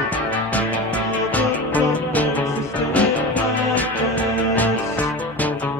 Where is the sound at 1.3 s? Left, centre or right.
Left.